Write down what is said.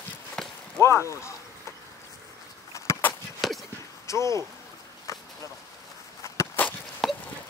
One. Two.